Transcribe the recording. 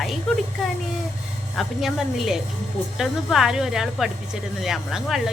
കുടിക്കാൻ. അപ്പം ഞാൻ പറഞ്ഞില്ലേ, പുട്ടൊന്നും ഇപ്പോൾ ആരും ഒരാൾ പഠിപ്പിച്ചിരുന്നില്ല. നമ്മളങ്ങ് വെള്ളം.